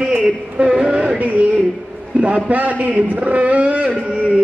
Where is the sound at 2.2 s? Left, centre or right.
Right.